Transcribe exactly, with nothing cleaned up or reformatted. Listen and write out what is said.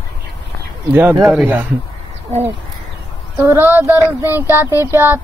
याद कर। तू रोज दर्द क्या थी प्या।